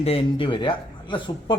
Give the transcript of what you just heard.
End വരിക. നല്ല super.